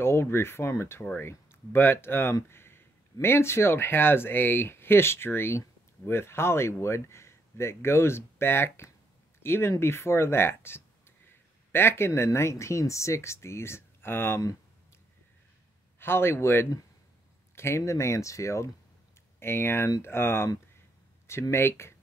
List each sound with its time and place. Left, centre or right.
0.0 s speech: left
16.0 s speech: left